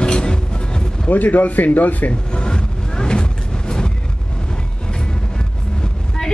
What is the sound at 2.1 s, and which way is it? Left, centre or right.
Vehicle, left.